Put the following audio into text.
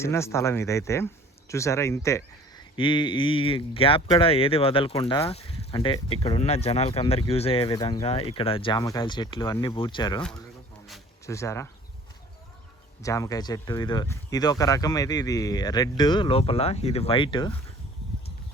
చిన్న స్థలం ఇదైతే చూసారా, ఇంతే. ఈ ఈ గ్యాప్ కూడా ఏది వదలకుండా, అంటే ఇక్కడ ఉన్న జనాలకి అందరికి యూజ్ అయ్యే విధంగా ఇక్కడ జామకాయల చెట్లు అన్నీ పూడ్చారు. చూసారా, జామకాయ చెట్టు. ఇది ఒక రకం. ఇది రెడ్ లోపల, ఇది వైట్.